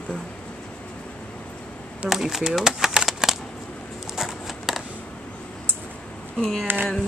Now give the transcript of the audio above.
The refills. And